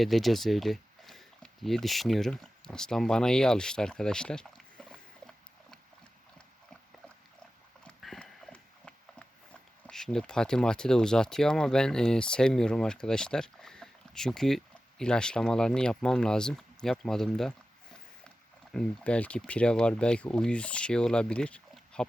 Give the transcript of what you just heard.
Edeceğiz öyle diye düşünüyorum. Aslan bana iyi alıştı arkadaşlar. Şimdi pati mati de uzatıyor ama ben sevmiyorum arkadaşlar. Çünkü ilaçlamalarını yapmam lazım. Yapmadım da. Belki pire var, belki uyuz şey olabilir. Hap.